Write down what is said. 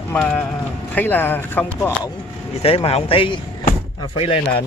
Mà thấy là không có ổn, vì thế mà ông thấy Freightliner.